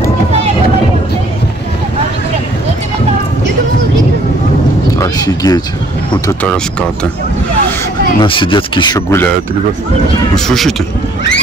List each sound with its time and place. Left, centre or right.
4.9 s a sound: centre
6.2 s speech: centre
8.2 s speech: centre
10.3 s speech: centre